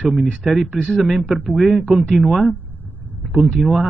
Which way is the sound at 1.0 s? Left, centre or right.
Right.